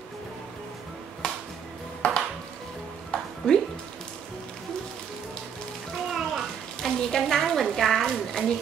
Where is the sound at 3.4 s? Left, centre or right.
Centre.